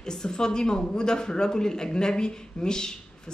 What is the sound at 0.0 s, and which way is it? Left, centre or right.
Speech, left.